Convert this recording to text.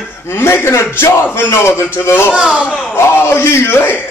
Making a joyful noise unto the Lord. All ye land.